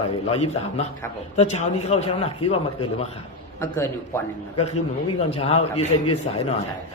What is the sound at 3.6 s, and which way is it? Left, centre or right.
Speech, centre.